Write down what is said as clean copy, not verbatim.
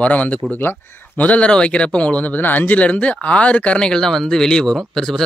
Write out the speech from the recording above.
உரம் வந்து கொடுக்கலாம். முதல் தடவை வைக்கிறப்ப உங்களுக்கு வந்து பார்த்தீங்கன்னா 5லேருந்து 6 கரணைகள் தான் வந்து வெளியே வரும். பெருசு பெருசாக.